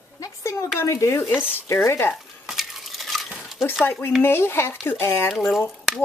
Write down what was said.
Next thing we're going to do is stir it up. Looks like we may have to add a little